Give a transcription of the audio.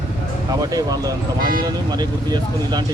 కాబట్టి వాళ్ళు అంత మహనీయులను మరీ గుర్తు చేసుకుని ఇలాంటి.